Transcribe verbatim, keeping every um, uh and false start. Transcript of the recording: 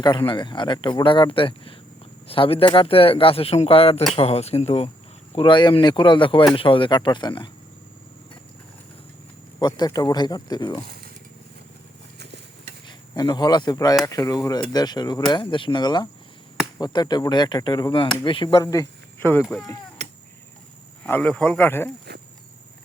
কাটানো লাগে। আর একটা বুড়া কাটতে সাবিদা কাটতে গাছের সম কাটতে সহজ, কিন্তু কুড়া এমনি কুড়াল দেখো পাইলে সহজে কাট পারতে না। প্রত্যেকটা বুড়াই কাটতে হইব। এখানে ফল আছে প্রায় একশোর উপরে, দেড়শোর উপরে, দেড়শো না গেলা। প্রত্যেকটা বুড়াই একটা একটা করে খুব বেশি বার দি সব একবার দি আলু ফল কাটে।